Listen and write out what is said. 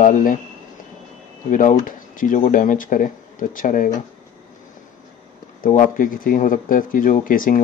लें विदाउट चीज़ों को डैमेज करें तो अच्छा रहेगा। तो वो आपके किसी हो सकता है इसकी जो केसिंग।